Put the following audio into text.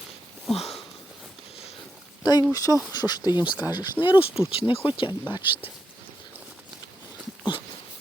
О. Та й усе, що ж ти їм скажеш? Не ростуть, не хотять, бачите. О.